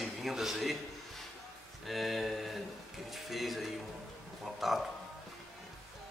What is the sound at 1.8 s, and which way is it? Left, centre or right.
A man's voice, centre.